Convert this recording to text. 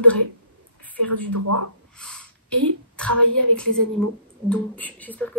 Voudrais faire du droit et travailler avec les animaux. Donc j'espère que